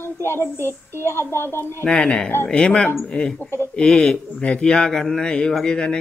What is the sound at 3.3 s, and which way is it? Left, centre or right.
Speech, left.